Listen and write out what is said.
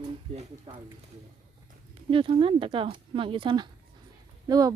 เสียงคือไก่ อยู่ทางนั้นแต่เก่ามักอยู่ทางนั้นหรือว่า